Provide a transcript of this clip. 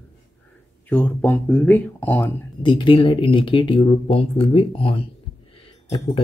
Your pump will be on. The green light indicate your pump will be on. I put a